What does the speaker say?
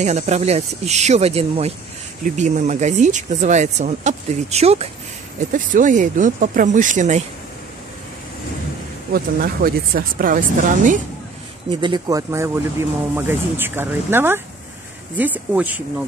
Я направляюсь еще в один мой любимый магазинчик. Называется он «Оптовичок». Это все, я иду по промышленной. Вот он находится с правой стороны, недалеко от моего любимого магазинчика рыбного. Здесь очень много.